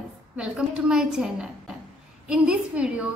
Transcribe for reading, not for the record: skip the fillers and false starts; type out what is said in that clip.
Welcome to my channel. In this video,